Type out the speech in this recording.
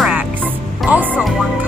Also one.